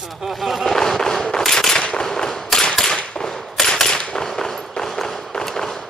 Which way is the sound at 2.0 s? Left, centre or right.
Centre.